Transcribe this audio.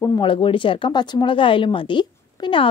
മുളക് പൊടി ചേർക്കാം, പച്ചമുളകായാലും മതി. പിന്നെ